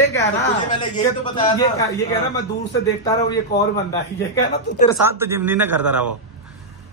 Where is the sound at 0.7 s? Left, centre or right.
Left.